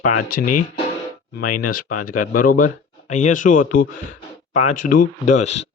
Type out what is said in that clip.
5ની -5 ઘાત, બરોબર? અહીંયા શું હતું? 5 દુ 10.